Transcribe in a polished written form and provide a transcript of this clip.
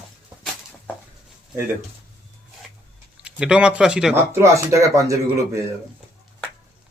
এই দেখুন। এটাও মাত্র 80 টাকা। মাত্র 80 টাকায় পাঞ্জাবিগুলো পেয়ে যাবেন।